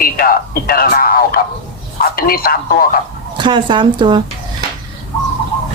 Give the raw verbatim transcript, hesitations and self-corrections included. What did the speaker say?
ที่จะพิจารณาเอาครับเอาทีนี้สามตัวครับ ค่ะสามตัว